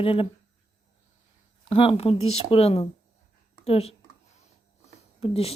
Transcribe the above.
Görelim. Ha, bu diş buranın. Dur. Bu diş.